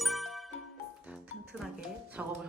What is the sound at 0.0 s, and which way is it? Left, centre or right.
Ding, centre.